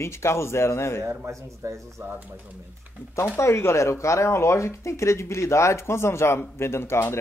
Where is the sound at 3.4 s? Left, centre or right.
Left.